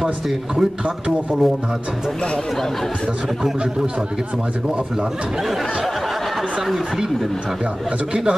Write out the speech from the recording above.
Was den grünen Traktor verloren hat. Was ist das für eine komische Durchsage? Gibt es normalerweise nur auf dem Land. Ich muss sagen, den fliegenden Traktor. Ja, also Kinder.